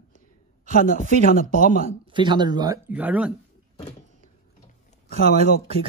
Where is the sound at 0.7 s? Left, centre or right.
Left.